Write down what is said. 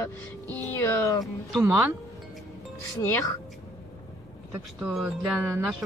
И туман. Снег. Так что для нашего